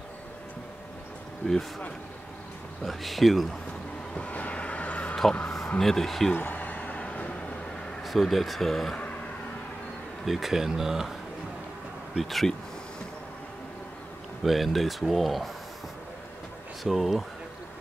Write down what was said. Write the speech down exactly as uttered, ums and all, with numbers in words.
With a hill top near the hill so that uh, they can uh, retreat when there is war. So.